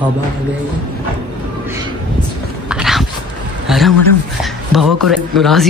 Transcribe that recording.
बाबा आ गए। आराम आराम आराम, बाबा को राजी।